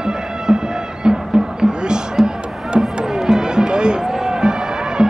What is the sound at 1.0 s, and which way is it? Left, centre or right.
Music, right.